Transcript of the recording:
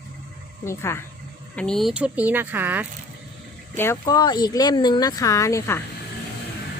นี่ค่ะ อันนี้ชุดนี้นะคะ แล้วก็อีกเล่มหนึ่งนะคะเนี่ยค่ะ